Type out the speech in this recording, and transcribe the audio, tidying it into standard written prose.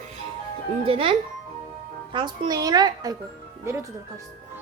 이제는 장수풍뎅이를 아이고 내려주도록 하겠습니다.